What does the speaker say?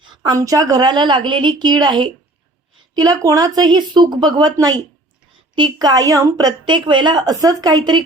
आमच्या घराला लागलेली कीड आहे. तिला कोणाचंही सुख बघवत नाही. ती कायम प्रत्येक वेळेला असंच काहीतरी.